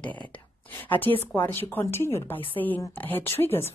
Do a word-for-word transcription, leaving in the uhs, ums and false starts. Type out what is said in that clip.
At T Squad, she continued by saying her triggers.